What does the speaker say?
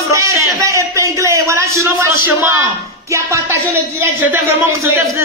Je vais épingler. Voilà, sinon, franchement, qui a partagé le direct. C'était vraiment.